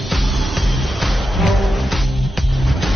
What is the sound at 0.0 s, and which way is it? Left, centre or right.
Music, centre.